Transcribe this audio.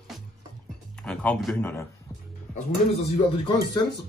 Dann kaum wie behindert, ey. Das Problem ist, dass die Konsistenz